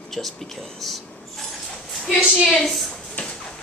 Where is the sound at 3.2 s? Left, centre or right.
Left.